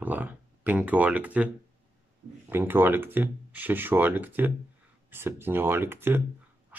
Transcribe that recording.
Pala. 15, 15, 16, 17.